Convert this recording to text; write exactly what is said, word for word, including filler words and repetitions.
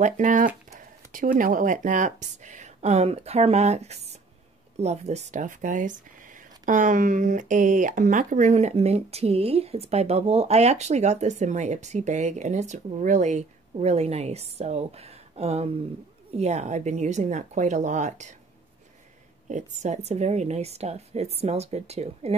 Wet nap, two no wet naps, um, Carmex. Love this stuff, guys. Um, a macaroon mint tea. It's by Bubble. I actually got this in my Ipsy bag, and it's really, really nice. So, um, yeah, I've been using that quite a lot. It's, uh, it's a very nice stuff. It smells good too. And